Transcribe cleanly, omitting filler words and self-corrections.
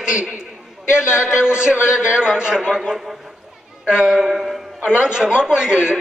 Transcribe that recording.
کیتی۔ ایہہ لے کے اوسے ویلے گئے آنند شرما کول، آنند شرما کول ہی گئے۔